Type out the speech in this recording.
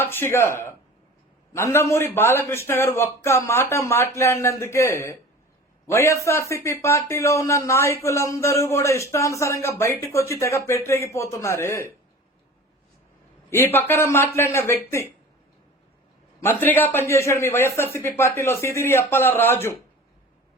సాక్షిగా నందమూరి బాలకృష్ణ గారు ఒక్క మాట మాట్లాడినందుకే వైఎస్ఆర్సీపీ పార్టీలో ఉన్న నాయకులందరూ కూడా ఇష్టానుసారంగా బయటకు వచ్చి తెగ పెట్టరేగిపోతున్నారు. ఈ పక్కన మాట్లాడిన వ్యక్తి మంత్రిగా పనిచేశాడు మీ వైఎస్ఆర్సీపీ పార్టీలో, సీదిరి అప్పల రాజు.